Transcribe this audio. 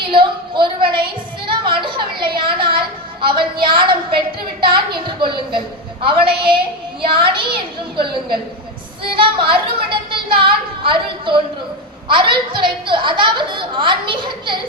ஒருவனை சினம் அணுகவில்லையானால் அவன் ஞானம் பெற்றுவிட்டான் என்று கொள்ளுங்கள். அவனையே ஞானி என்றும் கொள்ளுங்கள். சினம் அருமிடத்தில் தான் அருள் தோன்றும். அருள் துறைக்கு, அதாவது ஆன்மீகத்தில்.